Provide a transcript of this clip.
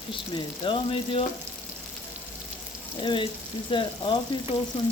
Pişmeye devam ediyor. Evet, bize afiyet olsun.